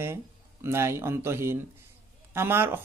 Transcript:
নাই, অন্তহীন। আমাৰ।